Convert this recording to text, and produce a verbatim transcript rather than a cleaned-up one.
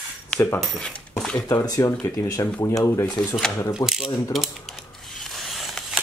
Se parte. Esta versión que tiene ya empuñadura y seis hojas de repuesto adentro.